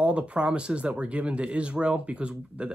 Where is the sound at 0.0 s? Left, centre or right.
Right.